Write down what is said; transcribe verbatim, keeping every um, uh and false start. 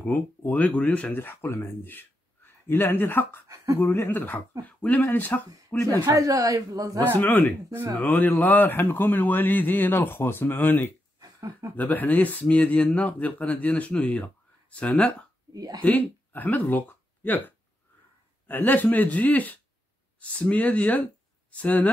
وغير قولوا لي واش عندي الحق ولا ما عنديش. الا عندي الحق قولوا لي عندك الحق، ولا ما عنديش الحق قولوا لي ما عنديش الحق. حاجة غايب الله. وسمعوني سمعوني الله يرحمكم الوالدين الخو، سمعوني. دابا حنايا السمية ديالنا ديال القناة ديالنا شنو هي؟ سناء اي أحمد فلوك، ياك؟ علاش ما تجيش السمية ديال سناء؟